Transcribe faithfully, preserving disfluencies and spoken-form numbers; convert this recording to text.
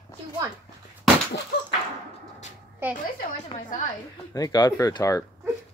Two, one. Okay. At least it went to my side. Thank God for a tarp.